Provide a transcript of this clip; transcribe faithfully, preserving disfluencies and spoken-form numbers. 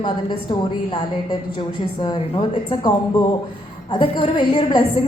അതിന്റെ story, Lalettan, Joshi sir, you know it's a combo. അതൊക്കെ ഒരു വലിയൊരു ബ്ലെസ്സിങ്.